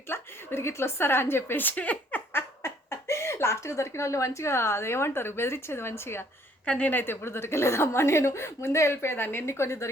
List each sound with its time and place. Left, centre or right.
0.1 s a woman's voice: left
2.6 s speech: left
6.7 s speech: left
7.0 s a woman's voice: left